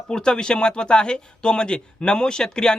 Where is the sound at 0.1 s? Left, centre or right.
Left.